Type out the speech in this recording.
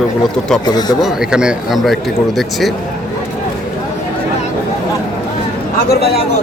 গরুগুলো তথ্য আপনাদের দেবো। এখানে আমরা একটি গরু দেখছি।